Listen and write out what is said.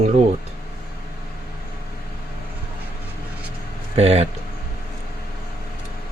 รูด 8